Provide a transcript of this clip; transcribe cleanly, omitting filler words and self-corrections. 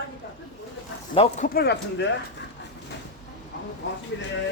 나 커플 같은데? 아무 고맙습니다.